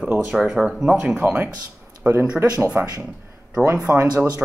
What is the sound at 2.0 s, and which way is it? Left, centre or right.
Speech, centre.